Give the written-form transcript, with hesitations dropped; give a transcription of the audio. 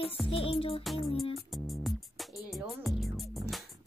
Hey Angel, hey Lena. Hello me.